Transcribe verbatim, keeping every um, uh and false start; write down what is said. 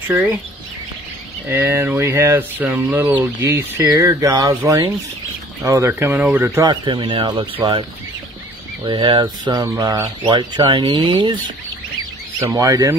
Tree. And we have some little geese here, goslings. Oh, they're coming over to talk to me now, it looks like. We have some uh, white Chinese, some white.